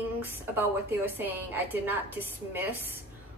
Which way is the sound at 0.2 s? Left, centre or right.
Centre.